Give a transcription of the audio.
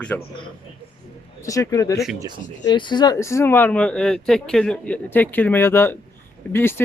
Güzel olur. Teşekkür ederiz. Düşüncesindeyiz. Sizin var mı tek kelime ya da bir isteğiniz?